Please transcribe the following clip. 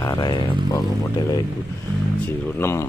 Arek apa modele iku 06.